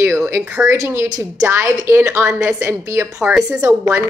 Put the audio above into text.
Encouraging you to dive in on this and be a part. This is a one